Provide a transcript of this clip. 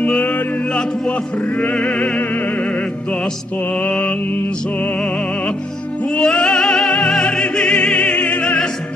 Nella tua fredda stanza guardi le.